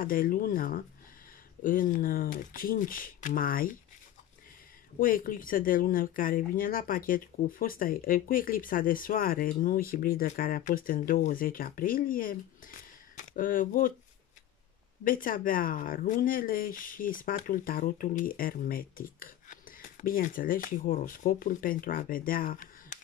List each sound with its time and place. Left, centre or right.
0.0 s speech: left
4.9 s speech: left
15.0 s speech: left